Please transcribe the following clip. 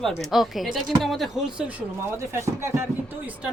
পারবেন। ওকে। এটা কিন্তু আমাদের হোলসেল শোরুম, আমাদের ফ্যাশন কারখানার কিন্তু।